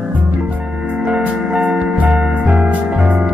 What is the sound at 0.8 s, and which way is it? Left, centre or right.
Music, right.